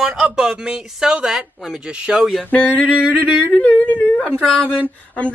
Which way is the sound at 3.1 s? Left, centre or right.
Right.